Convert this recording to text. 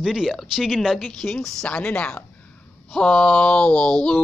Video. Chicken Nugget King signing out. Hallelujah.